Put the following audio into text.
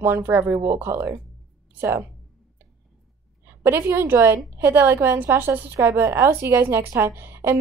One for every wool color. So, but if you enjoyed, hit that like button, smash that subscribe button. I will see you guys next time. And